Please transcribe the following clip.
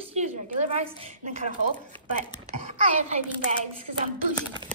Just use regular bags and then cut a hole, but I have piping bags because I'm bougie.